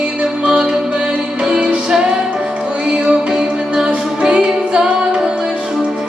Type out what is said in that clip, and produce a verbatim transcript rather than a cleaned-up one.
Нема тебе рідніше, твої обійми нашу мрію заколишуть.